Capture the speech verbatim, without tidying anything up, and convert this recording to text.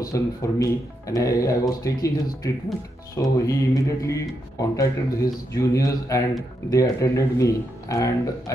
Person for me, and I, I was taking his treatment. So he immediately contacted his juniors and they attended me, and I.